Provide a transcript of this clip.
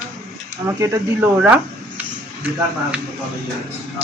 আমাকে এটা দিল ওরা।